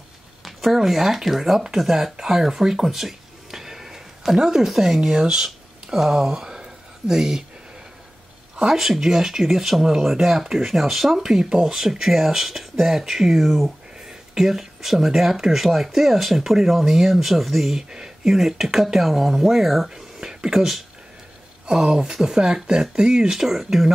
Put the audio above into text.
fairly accurate up to that higher frequency. Another thing is I suggest you get some little adapters. Now, some people suggest that you get some adapters like this and put it on the ends of the unit to cut down on wear, because of the fact that these do